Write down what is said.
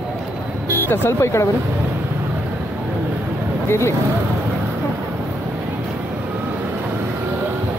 ಸ್ವಲ್ಪ ಈ ಕಡೆ ಬನ್ನಿ, ಇರಲಿ.